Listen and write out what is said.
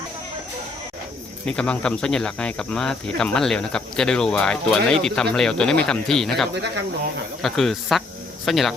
นี่กำลังทำสัญลักษณ์ให้กับม้าที่ทำมันแล้วนะครับ จะได้รู้ว่าไอ้ตัวไหนที่ทำแล้วตัวไหนไม่ทำที่นะครับ ก็คือซักสัญลักษณ์